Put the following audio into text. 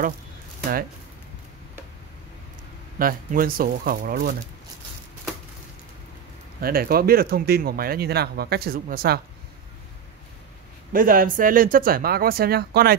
Đâu. Đấy. Đây, nguyên sổ hộ khẩu của nó luôn này. Đấy, để các bác biết được thông tin của máy nó như thế nào và cách sử dụng ra sao. Bây giờ em sẽ lên chất giải mã các bác xem nhá. Con này.